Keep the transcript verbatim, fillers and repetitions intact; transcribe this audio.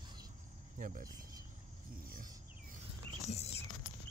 Yeah, baby. Yeah.